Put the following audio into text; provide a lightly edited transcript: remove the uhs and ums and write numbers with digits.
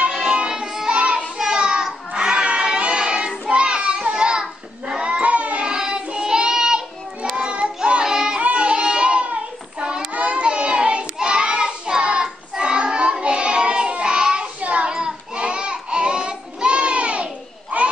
Am special. I am special. Look and see. Look and see. Someone very special. Someone very special. It is me.